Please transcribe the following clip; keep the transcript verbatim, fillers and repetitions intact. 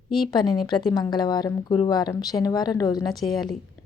ఈ పనిని ప్రతి మంగళవారం, గురువారం, శనివారం రోజున చేయాలి.